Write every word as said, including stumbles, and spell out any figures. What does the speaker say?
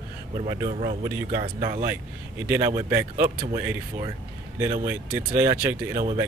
What am I doing wrong? What do you guys not like? And then I went back up to one eighty-four. And then I went, then today I checked it and I went back.